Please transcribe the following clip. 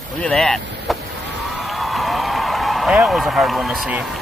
Look at that. That was a hard one to see.